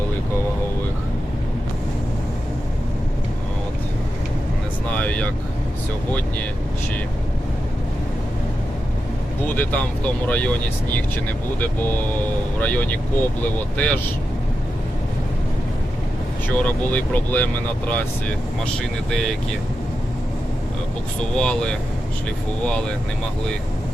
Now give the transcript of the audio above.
Великовагових. От. Не знаю, як сьогодні, чи буде там в тому районі сніг, чи не буде, бо в районі Коблево теж вчора були проблеми на трасі, машини деякі буксували, шліфували, не могли.